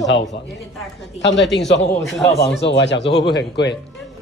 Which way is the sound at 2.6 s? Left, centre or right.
Left.